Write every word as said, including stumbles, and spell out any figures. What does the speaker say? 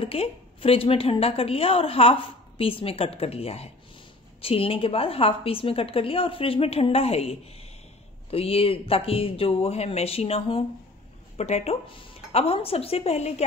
करके फ्रिज में ठंडा कर लिया और हाफ पीस में कट कर लिया है। छीलने के बाद हाफ पीस में कट कर लिया और फ्रिज में ठंडा है ये, तो ये ताकि जो वो है मैशी ना हो पोटैटो। अब हम सबसे पहले क्या